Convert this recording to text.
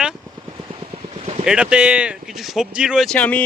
এটাতে কিছু সবজি রয়েছে, আমি।